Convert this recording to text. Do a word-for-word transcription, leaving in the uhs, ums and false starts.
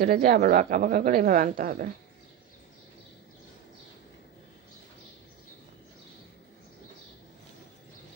যে আবার বাঁকা বাঁকা করে এভাবে আনতে হবে।